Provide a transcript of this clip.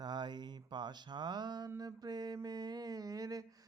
তাই পাষাণ প্রেমের।